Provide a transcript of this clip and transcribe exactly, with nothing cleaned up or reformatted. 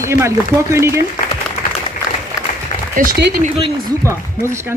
Ehemalige Chorkönigin. Es steht ihm übrigens super, muss ich ganz